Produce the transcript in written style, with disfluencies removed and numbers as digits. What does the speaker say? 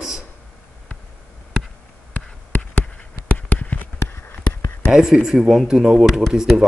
Yeah, if you want to know what is the